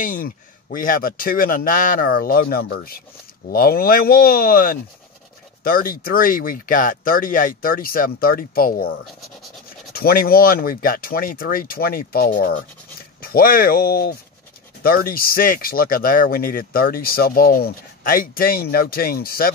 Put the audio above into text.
We have a 2 and a 9 are our low numbers. Lonely 1. 33, we've got 38, 37, 34. 21, we've got 23, 24. 12, 36. Look at there, we needed 37. 18, no teens.